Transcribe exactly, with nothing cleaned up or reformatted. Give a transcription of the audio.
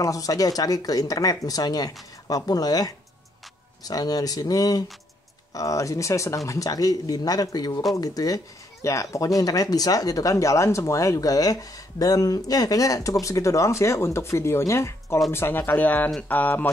Langsung saja cari ke internet misalnya, apapun lah ya. Misalnya di sini, uh, di sini saya sedang mencari dinar ke euro gitu ya. Ya pokoknya internet bisa gitu kan, jalan semuanya juga ya. Dan ya kayaknya cukup segitu doang sih ya untuk videonya. Kalau misalnya kalian uh, mau